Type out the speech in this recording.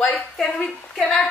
Can I?